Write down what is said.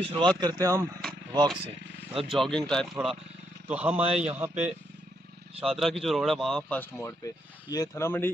शुरुआत करते हैं हम वॉक से, मतलब जॉगिंग टाइप थोड़ा। तो हम आए यहाँ पे शाहदरा की जो रोड है वहाँ फर्स्ट मोड़ पे, ये थाना मंडी।